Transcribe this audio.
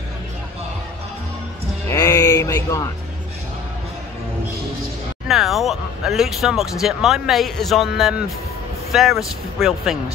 Hey, mate, go on. Now, Luke's Filmboxing's here. My mate is on them Ferris wheel things.